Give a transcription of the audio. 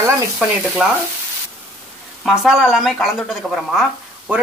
நல்லா மிக்ஸ் பண்ணி விட்டுக்கலாம். மசாலா எல்லாமே கலந்து விட்டதுக்கப்புறமா ஒரு